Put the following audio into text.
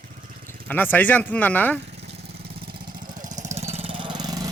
అన్న సైజ్ ఎంత ఉందన్న?